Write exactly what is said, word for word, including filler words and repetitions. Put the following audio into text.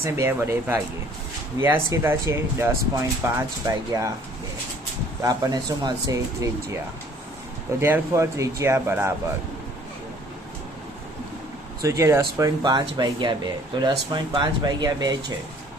બે વડે ભાગીએ. વ્યાસ કેટલા છે? દસ પોઈન્ટ પાંચ ભાગ્યા બે. તો આપણને શું મળશે? ત્રિજ્યા. તો ધેરફોર ત્રિજ્યા બરાબર શું છે? દસ પોઈન્ટ પાંચ ભાગ્યા બે. તો દસ પોઈન્ટ પાંચ ભાગ્યા બે છે.